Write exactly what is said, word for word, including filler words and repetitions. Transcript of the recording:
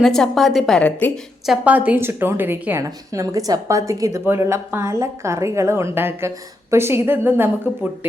ചപ്പാത്തി പരത്തി ചപ്പാത്തിയും ചുട്ടുകൊണ്ടിരിക്കുകയാണ്. നമുക്ക് ചപ്പാത്തിക്ക് ഇതുപോലുള്ള പല കറികളും ഉണ്ടാക്കാം. പക്ഷേ ഇതെന്തും നമുക്ക് പുട്ടി.